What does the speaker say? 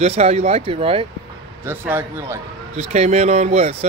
Just how you liked it, right? Just like we liked it. Just came in on what,